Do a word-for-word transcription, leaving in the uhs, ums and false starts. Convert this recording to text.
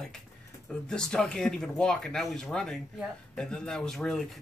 Like, this dog can't even walk, and now he's running. Yep. And then that was really.